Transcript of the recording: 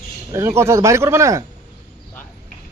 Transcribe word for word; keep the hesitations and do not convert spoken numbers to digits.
এরকম কথা বাইরে করবে না।